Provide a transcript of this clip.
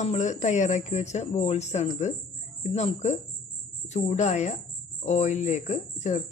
നമ്മൾ തയ്യാറാക്കി വെച്ച ബോൾസാണിത്. ഇത് നമുക്ക് ചൂടായ ഓയിലിലേക്ക് ചേർത്ത്.